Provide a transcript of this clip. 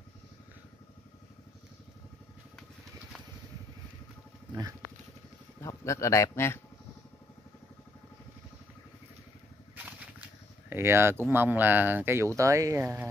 Lộc rất là đẹp nha. Thì cũng mong là cái vụ tới.